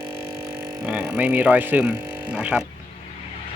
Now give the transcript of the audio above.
ไม่มีรอยซึมนะครับ